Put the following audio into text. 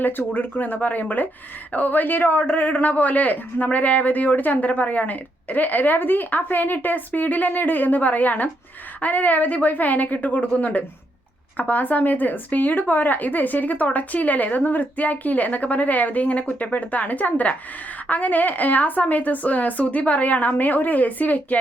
ചൂടെടുക്കണമെന്ന് പറയുമ്പോൾ വലിയൊരു ഓർഡർ ഇടണ പോലെ നമ്മുടെ രേവതിയോട് ചന്ദ്ര പറയാണ്, രേവതി ആ ഫാൻ ഇട്ട് സ്പീഡിൽ തന്നെ ഇട് എന്ന് പറയാണ്. അങ്ങനെ രേവതി പോയി ഫാനൊക്കെ ഇട്ട് കൊടുക്കുന്നുണ്ട്. അപ്പോൾ ആ സമയത്ത് സ്പീഡ് പോരാ, ഇത് ശരിക്കും തുടച്ചില്ലല്ലേ, ഇതൊന്നും വൃത്തിയാക്കിയില്ലേ എന്നൊക്കെ പറഞ്ഞ് രേവതി ഇങ്ങനെ കുറ്റപ്പെടുത്താണ് ചന്ദ്ര. അങ്ങനെ ആ സമയത്ത് ശ്രുതി പറയാണ്, അമ്മേ ഒരു AC വെക്കുക.